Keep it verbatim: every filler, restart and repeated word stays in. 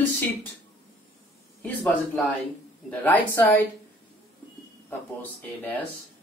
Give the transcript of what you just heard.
Shift his budget line in the right side, suppose A dash.